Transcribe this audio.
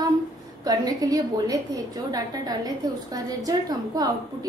हम करने के लिए बोले थे, जो डाटा डाले थे उसका रिजल्ट हमको आउटपुट।